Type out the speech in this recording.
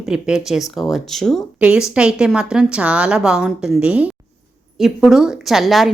Prepare చేసుకోవచ్చు. Taste అయితే మాత్రం చాలా బాగుంటుంది. ఇప్పుడు చల్లారి.